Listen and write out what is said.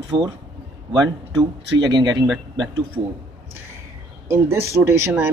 4, 1, 2, 3, again getting back to 4. In this rotation I